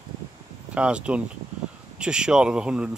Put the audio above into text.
Car's done just short of 100.